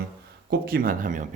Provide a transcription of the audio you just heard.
꼽기만 하면.